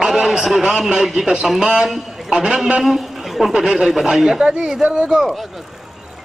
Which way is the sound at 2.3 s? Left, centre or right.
Right.